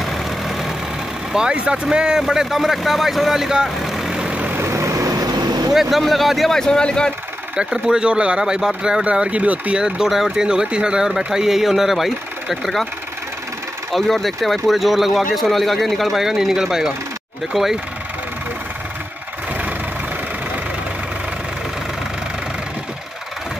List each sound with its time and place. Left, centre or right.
0.0 s vehicle: centre
1.3 s speech: centre
2.2 s speech: centre
4.1 s vehicle: centre
4.6 s vehicle: right
5.7 s speech: centre
6.5 s speech: centre
7.5 s speech: centre
9.0 s speech: right
9.8 s speech: centre
13.9 s speech: centre